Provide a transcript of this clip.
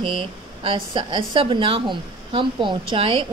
है। असबनाहुम, हम पहुँचाए।